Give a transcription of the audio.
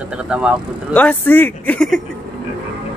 Deket sama aku terus. Asik.